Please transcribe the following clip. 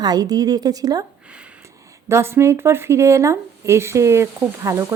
High দিয়ে রেখেছিলাম। 10 minute পর ফিরে এলাম, এসে খুব ভালো করে।